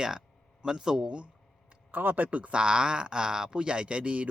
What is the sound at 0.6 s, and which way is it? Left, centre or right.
Speech, centre.